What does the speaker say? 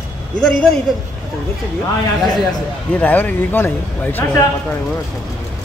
इधर इधर इधर, अच्छा उधर से दिया। हाँ, यहाँ से। ये ड्राइवर, ये कौन है? White shirt. पता नहीं वो।